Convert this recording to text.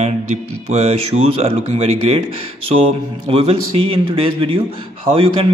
And the shoes are looking very great. So we will see in today's video how you can